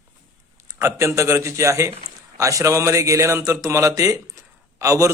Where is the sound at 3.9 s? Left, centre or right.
Right.